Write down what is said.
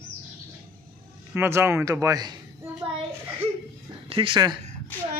मैं जाऊँ तो बाय। बाय। ठीक सै।